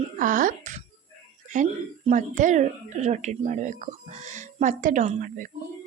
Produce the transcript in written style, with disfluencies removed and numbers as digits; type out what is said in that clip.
Up and ಮತ್ತೆ rotate ಮಾಡಬೇಕು, ಮತ್ತೆ ಡೌನ್ ಮಾಡಬೇಕು.